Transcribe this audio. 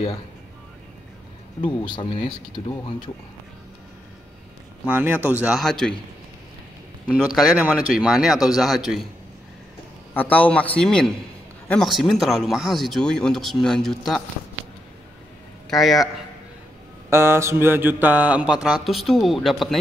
Ya. Aduh, stamina-nya segitu doang, cuy. Mane atau Zaha, cuy? Menurut kalian yang mana, cuy? Mane atau Zaha, cuy? Atau Maximin? Maximin terlalu mahal sih, cuy, untuk 9 juta. Kayak 9 juta 400 tuh dapat.